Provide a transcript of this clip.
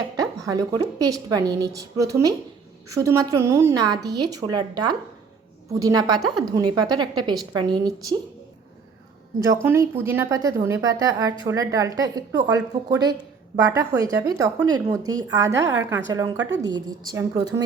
একটা ভালো করে পেস্ট বানিয়ে নিচ্ছি। প্রথমে শুধুমাত্র নুন না দিয়ে ছোলার ডাল, পুদিনা পাতা আর ধনে পাতার একটা পেস্ট বানিয়ে নিচ্ছি। যখন এই পুদিনা পাতা, ধনে পাতা আর ছোলার ডালটা একটু অল্প করে বাটা হয়ে যাবে, তখন এর মধ্যেই আদা আর কাঁচা লঙ্কাটা দিয়ে দিচ্ছি। আমি প্রথমে।